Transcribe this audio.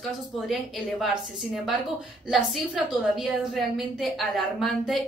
Casos podrían elevarse. Sin embargo, la cifra todavía es realmente alarmante.